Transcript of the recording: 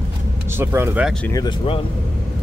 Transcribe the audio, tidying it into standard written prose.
Slip around to the back so you can hear this run.